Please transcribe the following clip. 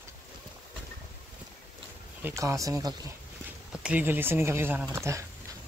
ये कहाँ से निकल के, पतली गली से निकल के जाना पड़ता है।